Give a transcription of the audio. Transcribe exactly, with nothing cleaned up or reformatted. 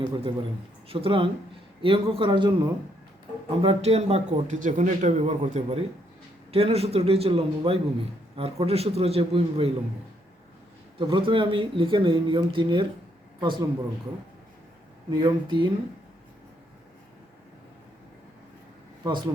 করতে পারেন। সুতরাং এই অঙ্ক করার জন্য আমরা টেন বা কট যে কোনো একটা ব্যবহার করতে পারি। টেনের সূত্রটি হচ্ছে লম্ব বাই ভূমি, আর কটের সূত্র হচ্ছে ভূমি বাই লম্ব। তো প্রথমে আমি লিখে নেই নিয়ম তিনের পাঁচ নম্বর অঙ্ক। নিয়ম তিন পাঁচ নম্বর।